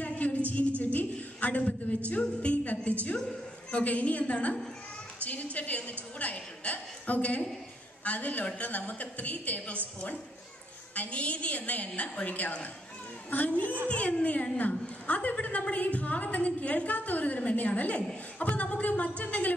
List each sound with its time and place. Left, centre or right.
0.0 s music: left
0.5 s a sound: left
2.0 s a woman's voice: left
11.0 s a woman's voice: left